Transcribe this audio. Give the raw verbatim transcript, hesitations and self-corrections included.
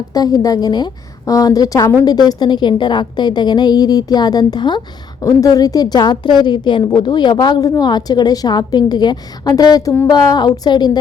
ಆಗ್ತಾ ಇದ್ದಾಗೇ, ಅಂದರೆ ಚಾಮುಂಡಿ ದೇವಸ್ಥಾನಕ್ಕೆ ಎಂಟರ್ ಆಗ್ತಾ ಇದ್ದಾಗೇ ಈ ರೀತಿಯಾದಂತಹ ಒಂದು ರೀತಿಯ ಜಾತ್ರೆ ರೀತಿ ಅನ್ಬೋದು. ಯಾವಾಗ್ಲೂ ಆಚೆಗಡೆ ಶಾಪಿಂಗ್ಗೆ, ಅಂದರೆ ತುಂಬ ಔಟ್ಸೈಡಿಂದ.